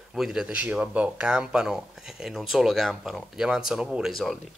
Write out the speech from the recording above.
Voi direte, sì, vabbè, campano, e non solo campano, gli avanzano pure i soldi.